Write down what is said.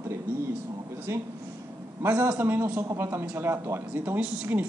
Treliça, uma coisa assim. Mas elas também não são completamente aleatórias. Então isso significa